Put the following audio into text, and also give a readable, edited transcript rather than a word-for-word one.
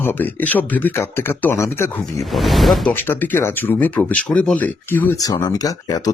হবে? এসব ভেবে কাঁদতে কাঁদতে অনামিকা ঘুমিয়ে পড়ে। রাত 10টার দিকে রাজু রুমে প্রবেশ করে বলে, কি হয়েছে অনামিকা, এত